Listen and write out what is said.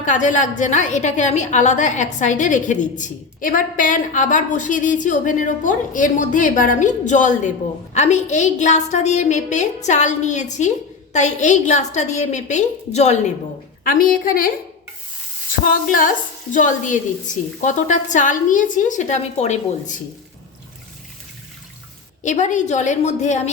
কাজে লাগছে না, এটাকে আমি আলাদা এক সাইডে রেখে দিচ্ছি। এবার প্যান আবার বসিয়ে দিয়েছি ওভেনের ওপর। এর মধ্যে এবার আমি জল দেব। আমি এই গ্লাসটা দিয়ে মেপে চাল নিয়েছি, তাই এই গ্লাসটা দিয়ে মেপেই জল নেব। আমি এখানে 6 গ্লাস জল দিয়ে দিচ্ছি। কতটা চাল নিয়েছি সেটা আমি পরে বলছি। এবার এই জলের মধ্যে আমি